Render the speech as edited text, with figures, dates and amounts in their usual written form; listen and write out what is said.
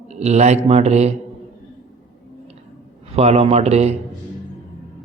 Like ಮಾಡಿರಿ, follow ಮಾಡಿರಿ.